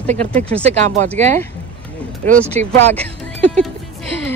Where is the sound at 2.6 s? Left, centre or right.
Right.